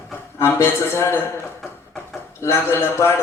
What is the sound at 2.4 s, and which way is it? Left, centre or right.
Speech, left.